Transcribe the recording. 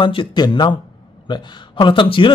Chuyện tiền nong. Đấy. Hoặc là thậm chí là.